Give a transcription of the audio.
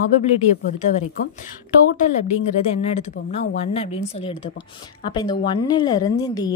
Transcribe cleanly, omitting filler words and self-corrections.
ப்ராபபிலிட்டியை பொறுத்த வரைக்கும் டோட்டல் அப்படிங்கிறது என்ன எடுத்துப்போம்னா 1 அப்படின்னு சொல்லி எடுத்துப்போம். அப்போ இந்த 1லேருந்து இந்த